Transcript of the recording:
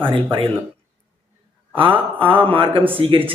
ഖുർആനിൽ പറയുന്നു. ആ മാർഗം സ്വീകരിച്ച.